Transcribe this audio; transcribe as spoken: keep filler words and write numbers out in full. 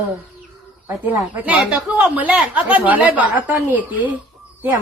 ไปติล่ะไปถอน แน่แต่คือว่ามื้อแรกเอาตอนนี้เลยบ่ เอาตอนนี้ติ